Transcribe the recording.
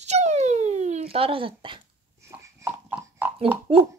슝! 떨어졌다. 오, 오!